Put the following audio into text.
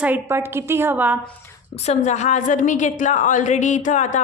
Side part किती हवा. समजा हा जर मी घेतला ऑलरेडी इथं आता.